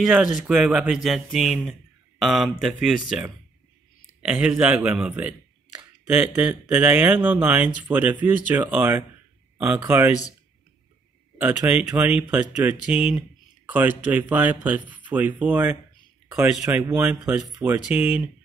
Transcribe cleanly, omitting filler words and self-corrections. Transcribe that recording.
These are the square representing the Fusor. And here's a diagram of it. The diagonal lines for the Fusor are cars 20 plus 13, cars 35 plus 44, cars 21 plus 14,